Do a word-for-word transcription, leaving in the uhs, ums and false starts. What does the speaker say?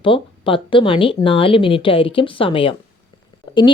അപ്പോൾ പത്ത് മണി നാല് മിനിറ്റ് ആയിരിക്കും സമയം. ഇനി.